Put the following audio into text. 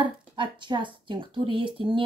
Această tinctură este